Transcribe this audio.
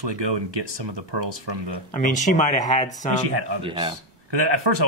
Go and get some of the pearls from the... I mean, she might have had some. I think she had others. Yeah. Because at first I